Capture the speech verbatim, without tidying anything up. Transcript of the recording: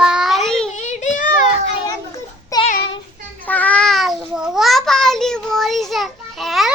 Video.